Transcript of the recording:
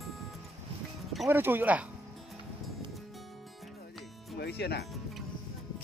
Không biết nó chui chỗ nào. Mấy xiên à?